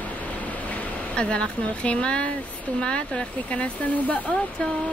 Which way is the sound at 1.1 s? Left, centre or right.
Centre.